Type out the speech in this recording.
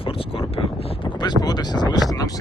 Ford Scorpio. Покупець погодився залишити нам.